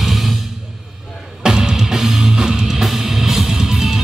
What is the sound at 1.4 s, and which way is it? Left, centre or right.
Music, centre.